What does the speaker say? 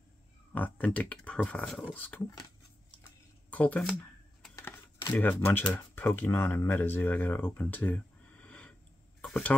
Authentic profiles. Cool. Colton. I do have a bunch of Pokemon and MetaZoo I gotta open too. Kopitar.